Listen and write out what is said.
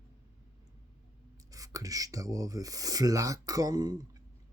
W kryształowy flakon.